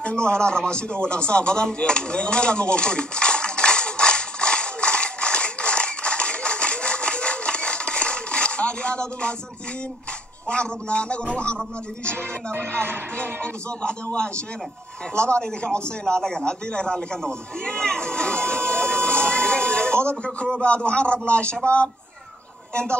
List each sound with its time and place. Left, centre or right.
0.0 s a sound: centre
10.5 s a man's voice: left
12.2 s speech: right
13.2 s a man's voice: left
16.2 s a sound: centre
20.1 s a man's voice: left